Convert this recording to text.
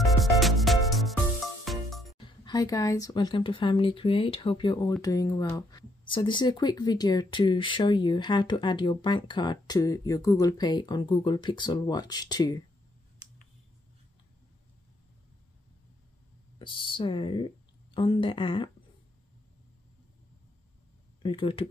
Hi guys, welcome to Family Create. Hope you're all doing well. So this is a quick video to show you how to add your bank card to your Google Pay on Google Pixel Watch 2. So on the app, we go to